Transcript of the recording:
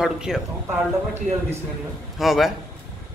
ଝଡୁଛି ଆଉ। ତମ ପାଲଟା ପୁରା କ୍ଲିୟର ଦିଶିଲାଣି। ହଁ ବା।